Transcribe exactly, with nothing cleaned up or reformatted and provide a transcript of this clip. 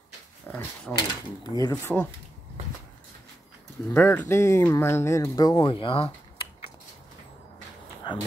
Absolutely beautiful. Birdie, my little boy, huh?